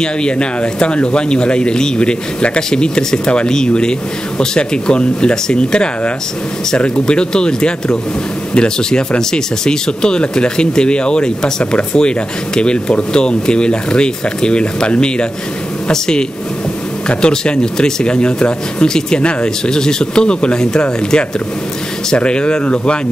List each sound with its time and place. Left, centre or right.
0.0 s speech: centre